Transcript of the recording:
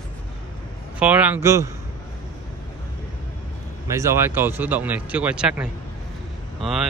Ford Ranger. Máy dầu hai cầu số động này, chiếc quay chắc này. Đấy,